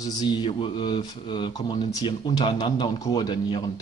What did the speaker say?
Sie kommunizieren untereinander und koordinieren.